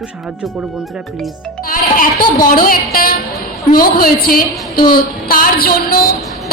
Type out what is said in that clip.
সাহায্য করো বন্ধুরা, প্লিজ। তার এত বড় একটা রোগ হয়েছে, তো তার জন্য।